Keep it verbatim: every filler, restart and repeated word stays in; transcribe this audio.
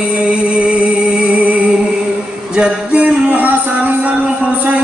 جد الحسن والحسين.